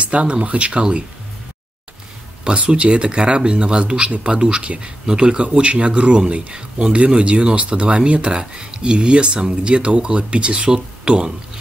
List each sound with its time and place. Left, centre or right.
0.0 s speech: right
2.4 s speech: right